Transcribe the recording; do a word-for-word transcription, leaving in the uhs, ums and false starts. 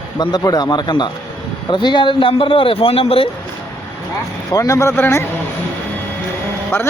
ബന്ധപ്പെടുക, മറക്കണ്ട. റഫീഖ്, നമ്പറിന് പറയാം. Phone number phone number എത്രയാണ്? പറഞ്ഞ.